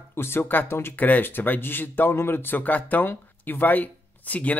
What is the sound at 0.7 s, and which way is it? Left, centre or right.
Speech, left.